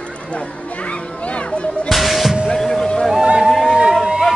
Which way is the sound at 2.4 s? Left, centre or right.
Centre.